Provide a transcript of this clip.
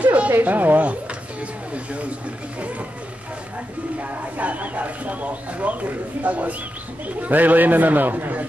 Do occasionally. Oh, wow. Hey, Lee, no, no, no.